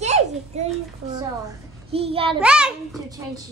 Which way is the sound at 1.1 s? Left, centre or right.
Centre.